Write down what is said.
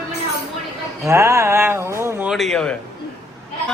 હા, હું મોડી હવે.